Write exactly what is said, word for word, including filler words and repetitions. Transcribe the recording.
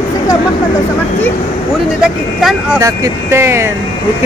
امسكي يا ام أحمد لو سمحتي، وقولي ان ده كتان أصلي. ده كتان.